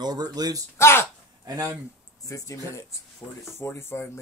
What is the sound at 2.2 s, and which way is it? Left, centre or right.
Speech, left.